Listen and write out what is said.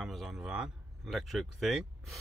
Amazon van, electric thing.